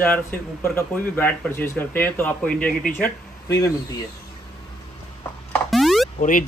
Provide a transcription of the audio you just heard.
से ऊपर का कोई भी बैट परचेज करते हैं तो आपको इंडिया की T shirt free में मिलती है। और ये।